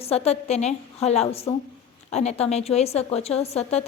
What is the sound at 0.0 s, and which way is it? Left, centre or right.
A woman's voice, left.